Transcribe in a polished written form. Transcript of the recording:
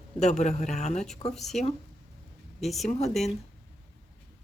Доброго раночку всім. 8 годин.